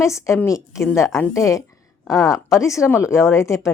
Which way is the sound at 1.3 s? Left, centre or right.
Left.